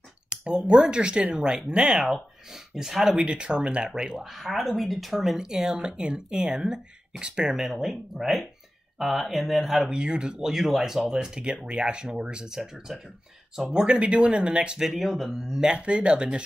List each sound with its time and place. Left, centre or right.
0.3 s speech: centre
2.0 s speech: centre
3.2 s speech: centre
4.3 s speech: centre
9.9 s speech: centre
14.8 s speech: centre